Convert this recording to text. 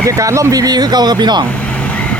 รยากาศล่มบีบีคือเก่าครับพี่น้อง